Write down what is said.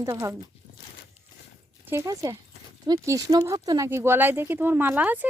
চিন্তা ভাবনা ঠিক আছে। তুমি কৃষ্ণ ভক্ত নাকি? গলায় দেখি তোমার মালা আছে।